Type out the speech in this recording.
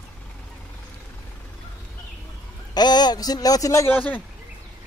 Ayo, ayo, kesini, lewat sini lagi, lewat sini.